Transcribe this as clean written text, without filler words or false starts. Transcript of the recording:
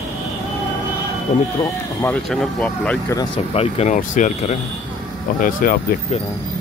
तो मित्रों, हमारे चैनल को आप लाइक करें, सब्सक्राइब करें और शेयर करें, और ऐसे आप देखते रहें।